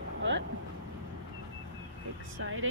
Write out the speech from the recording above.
What? Exciting.